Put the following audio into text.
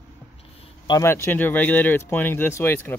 Automatic changeover regulator, it's pointing this way. It's going to